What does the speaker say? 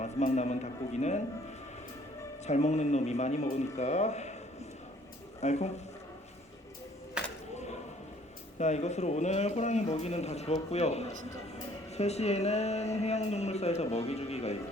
마지막 남은 닭고기는 잘 먹는 놈이 많이 먹으니까 알콩. 자, 이것으로 오늘 호랑이 먹이는 다 주었고요. 3시에는 해양동물사에서 먹이 주기가.